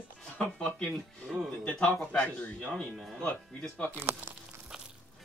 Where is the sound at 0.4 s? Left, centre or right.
Left.